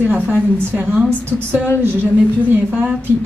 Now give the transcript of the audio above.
À faire une différence. Toute seule, j'ai jamais pu rien faire. Puis